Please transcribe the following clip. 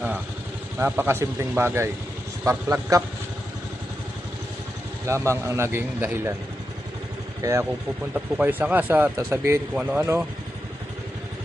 Napakasimpleng bagay. Spark plug cap lamang ang naging dahilan. Kaya kung pupunta po kayo sa kasa at sasabihin kung ano-ano,